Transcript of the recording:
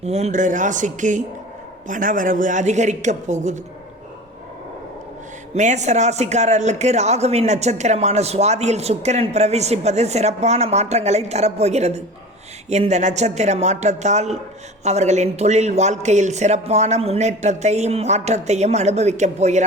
மூன்று ராசிக்கு பணவரவு அதிகரிக்கப் போகுது. மேச ராசிக்காரர்களுக்கு ராகுவின் நட்சத்திரமான சுவாதியில் சுக்கிரன் பிரவேசிப்பது சிறப்பான மாற்றங்களை தரப்போகிறது. இந்த நட்சத்திர மாற்றத்தால் அவர்களின் தொழில் வாழ்க்கையில் சிறப்பான முன்னேற்றத்தையும் மாற்றத்தையும் அனுபவிக்கப் போகிறார்.